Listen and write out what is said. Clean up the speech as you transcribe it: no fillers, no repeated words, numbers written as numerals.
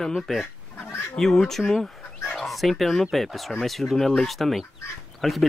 No pé. E o último, sem pena no pé, pessoal, mas filho do Melo Leite também. Olha que beleza.